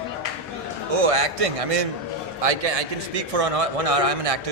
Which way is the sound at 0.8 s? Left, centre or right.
Right.